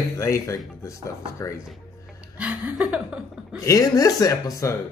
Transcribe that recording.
They think that this stuff is crazy. In this episode.